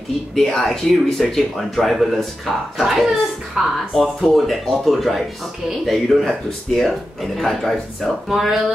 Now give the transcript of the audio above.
They are actually researching on driverless cars. Driverless cars? That auto drives. Okay. That you don't have to steer and the car drives itself. Moral.